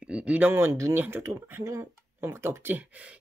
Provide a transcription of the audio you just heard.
유령은 눈이 한쪽밖에 없지.